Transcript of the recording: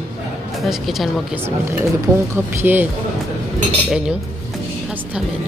맛있게 잘 먹겠습니다. 여기 본커피의 메뉴, 파스타 메뉴.